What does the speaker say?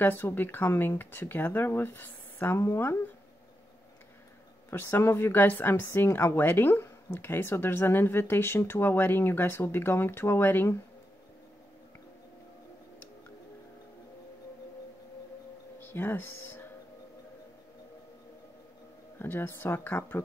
Guys will be coming together with someone. For some of you guys, I'm seeing a wedding. Okay, so there's an invitation to a wedding. You guys will be going to a wedding. Yes. I just saw a